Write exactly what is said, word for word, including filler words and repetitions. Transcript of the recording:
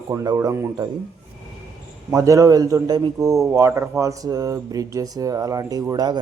కొండ కూడా ఉంటుంది. మధ్యలో వెళ్తుంటే మీకు water falls, bridges అలాంటివి కూడా.